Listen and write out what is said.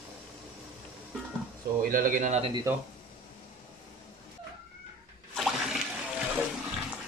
So ilalagay na natin dito.